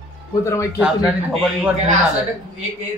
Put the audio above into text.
हो तर मग साबणाने थोबाड बिबाड धुवून आलाय. एक.